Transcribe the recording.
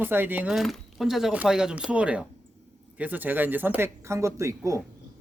사이딩은 혼자 작업하기가 좀 수월해요. 그래서 제가 이제 선택한 것도 있고.